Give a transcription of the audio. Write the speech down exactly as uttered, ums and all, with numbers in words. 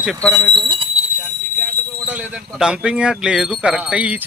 చెప్పారా మీకు? Dumping yard కూడా లేదండి. డంపింగ్ యార్డ్ లేదు, కరెక్ట్. ఈ.